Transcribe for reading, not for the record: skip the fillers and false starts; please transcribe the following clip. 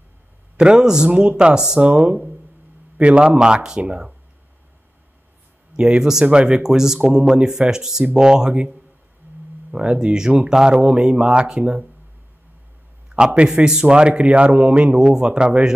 Transmutação pela máquina. E aí você vai ver coisas como o Manifesto Ciborgue, não é? De juntar homem e máquina, aperfeiçoar e criar um homem novo através